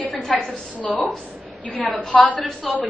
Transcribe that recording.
Different types of slopes. You can have a positive slope.